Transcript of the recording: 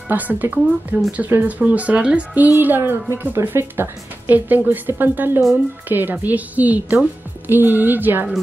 Bastante cómodo, tengo muchas prendas por mostrarles y la verdad me quedó perfecta. Tengo este pantalón que era viejito y ya lo